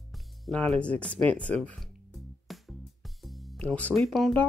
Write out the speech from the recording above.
Not as expensive. Don't sleep on